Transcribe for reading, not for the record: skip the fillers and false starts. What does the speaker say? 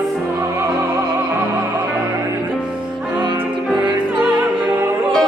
Side and make them your